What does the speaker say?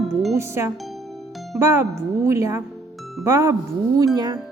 Бабуся, бабуля, бабуня.